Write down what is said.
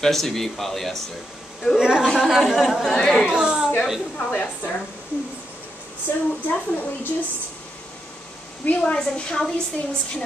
Especially being polyester. Ooh. Nice. Go for the polyester. So definitely just realizing how these things can